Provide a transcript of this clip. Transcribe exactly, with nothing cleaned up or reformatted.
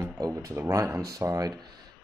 Over to the right hand side.